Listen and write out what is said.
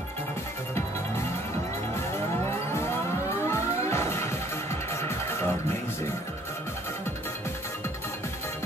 Amazing.